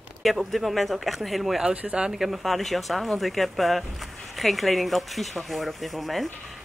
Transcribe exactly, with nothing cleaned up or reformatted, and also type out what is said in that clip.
Ik heb op dit moment ook echt een hele mooie outfit aan. Ik heb mijn vaders jas aan, want ik heb uh, geen kleding dat vies mag worden op dit moment.